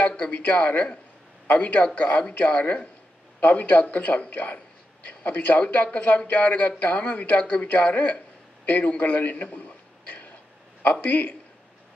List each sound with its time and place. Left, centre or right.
0.3 s a man's voice: left
10.8 s a man's voice: left